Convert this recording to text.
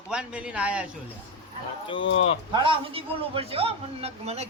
ભગવાન મેલીને આયા છો લ્યા. સાચું. ખડા સુધી બોલવું પડશે હો, મને.